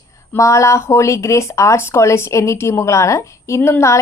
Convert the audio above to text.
Mala holy grace arts college എന്നീ ടീമുകളാണ് ഇന്നും നാളെ.